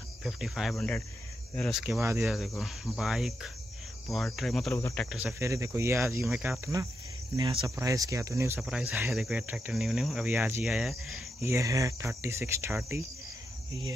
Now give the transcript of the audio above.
5500। फिर उसके बाद इधर देखो bike, power track, मतलब उधर ट्रैक्टर से। फिर देखो ये आज ही मैं क्या था ना नया सरप्राइज़ किया, तो न्यू सरप्राइज़ आया। देखो ये tractor new new अभी आज ही आया है। ये है 3630, ये।